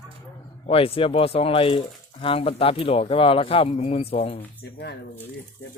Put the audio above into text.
อ้อยเสียบ่2 ไร่ห่างบรรตาพี่หลอกแต่ว่าราคา12,000 เจ็บง่ายนะมึงดิเจ็บ